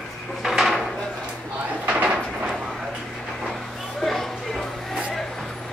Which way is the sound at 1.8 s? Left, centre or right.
Right.